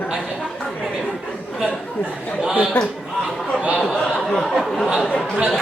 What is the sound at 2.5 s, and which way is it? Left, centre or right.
Speech, right.